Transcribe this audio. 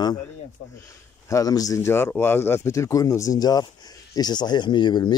فعليا صحيح. هذا مش زنجار، وأثبت لكم انه الزنجار إشي صحيح 100%.